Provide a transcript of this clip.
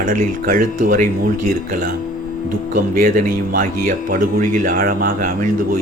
கடலில் கழுத்து வரை மூழ்கியிருக்கலாம். துக்கம் வேதனையும் ஆகிய படுகுழியில் ஆழமாக அமிழ்ந்து போய்.